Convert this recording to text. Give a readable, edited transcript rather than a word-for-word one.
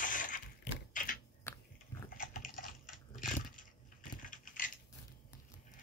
(no speech)